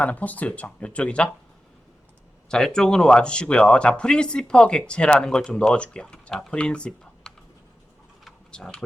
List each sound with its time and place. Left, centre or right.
0.0 s speech: centre
2.5 s speech: centre
8.5 s speech: centre